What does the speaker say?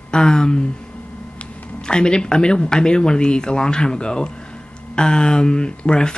I made one of these a long time ago, where I